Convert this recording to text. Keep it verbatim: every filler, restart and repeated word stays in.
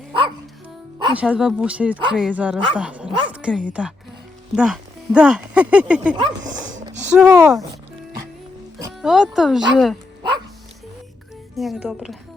Ну, зараз бабуся відкриє зараз, да, зараз відкриє, да. Да, да. Що? Ото вже. Як добре.